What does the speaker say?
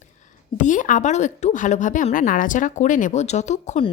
দিয়ে আবারও একটু ভালোভাবে আমরা নাড়াচাড়া করে নেব যতক্ষণ।